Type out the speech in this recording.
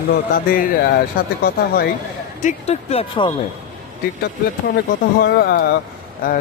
তাদের সাথে কথা হয় টিকটক প্ল্যাটফর্মে। টিকটক প্ল্যাটফর্মে কথা হওয়ার।